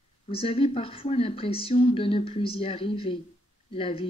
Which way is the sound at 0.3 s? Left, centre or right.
Centre.